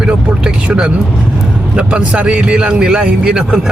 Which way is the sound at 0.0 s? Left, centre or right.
Centre.